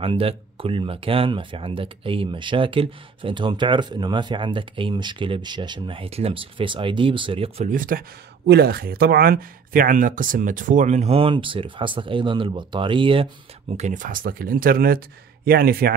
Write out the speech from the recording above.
عندك كل مكان، ما في عندك اي مشاكل. فانت هون بتعرف انه ما في عندك اي مشكلة بالشاشة من ناحية اللمس. ال Face ID بصير يقفل ويفتح وإلى اخره. طبعا في عندنا قسم مدفوع من هون بصير يفحص لك أيضا البطارية، ممكن يفحص لك الإنترنت، يعني في.